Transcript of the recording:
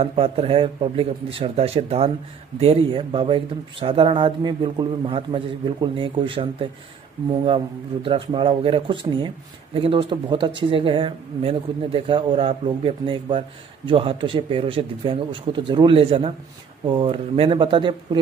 पात्र है, पब्लिक अपनी श्रद्धा से दान दे रही है। बाबा एकदम साधारण आदमी है, बिल्कुल भी महात्मा जैसे बिल्कुल नहीं, कोई संत मूंगा रुद्राक्ष माला वगैरह कुछ नहीं है। लेकिन दोस्तों बहुत अच्छी जगह है, मैंने खुद ने देखा और आप लोग भी अपने एक बार जो हाथों से पैरों से दिव्यांग है उसको तो ज़रूर ले जाना। और मैंने बता दिया पूरे।